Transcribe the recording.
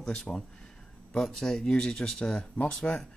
This one, but it uses just a MOSFET.